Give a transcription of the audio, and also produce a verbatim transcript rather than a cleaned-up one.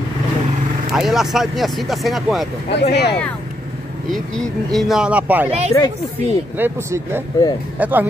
Aí laçadinha assim tá saindo a quanto? É dois reais. E, e, e na, na palha? três por cinco. três por cinco, né? É. É tuas.